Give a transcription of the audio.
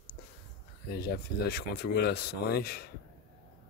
Eu já fiz as configurações.